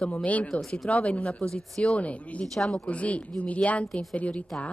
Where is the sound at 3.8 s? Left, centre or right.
Centre.